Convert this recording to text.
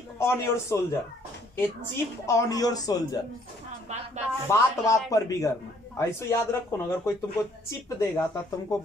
On your shoulder, a chip on your shoulder, बात बात पर बिगड़ना। ऐसे याद रखो ना, अगर कोई तुमको चिप देगा तो तुमको।